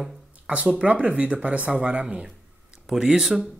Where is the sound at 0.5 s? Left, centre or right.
Right.